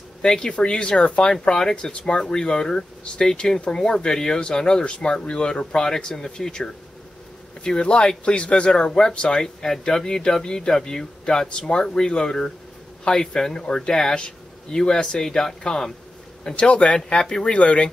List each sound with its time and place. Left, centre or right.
0.2 s speech: centre
1.4 s speech: centre